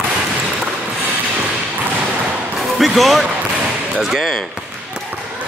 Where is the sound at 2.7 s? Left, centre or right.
Centre.